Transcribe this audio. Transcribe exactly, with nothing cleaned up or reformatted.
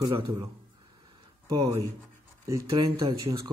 Ricordatevelo. Poi il trenta ci.